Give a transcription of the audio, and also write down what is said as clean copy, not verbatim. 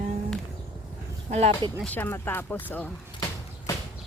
Malapit na siya matapos, oh.